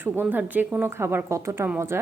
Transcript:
সুগন্ধার যে কোনো খাবার কতটা মজা।